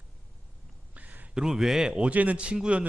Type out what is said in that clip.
여러분, 왜 어제는 친구였는데